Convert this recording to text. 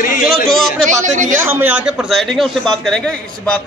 चलो, जो आपने बातें की है, हम यहाँ के प्रिजाइडिंग है, उससे बात करेंगे इस बात।